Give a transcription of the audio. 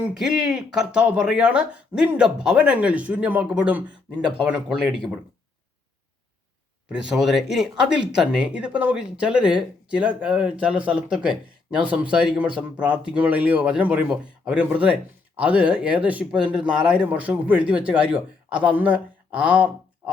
എങ്കിൽ കർത്താവ് പറയാണ്, നിന്റെ ഭവനങ്ങൾ ശൂന്യമാക്കപ്പെടും, നിന്റെ ഭവനം കൊള്ളയടിക്കപ്പെടും. പ്രിയ സഹോദരൻ, ഇനി അതിൽ തന്നെ ഇതിപ്പോൾ നമുക്ക് ചില സ്ഥലത്തൊക്കെ ഞാൻ സംസാരിക്കുമ്പോൾ, പ്രാർത്ഥിക്കുമ്പോൾ അല്ലെങ്കിൽ വചനം പറയുമ്പോൾ അവർ ബ്രദറെ അത് ഏകദേശം ഇപ്പോൾ അതിന്റെ 4000 വർഷം മുമ്പ് എഴുതി വെച്ച കാര്യമാണ്, അതന്ന് ആ